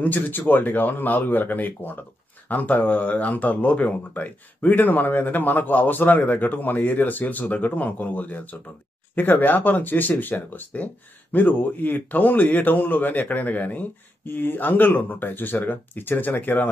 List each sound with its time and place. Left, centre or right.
0.0 s a man's voice: left